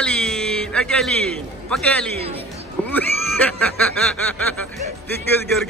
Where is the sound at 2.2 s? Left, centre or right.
Centre.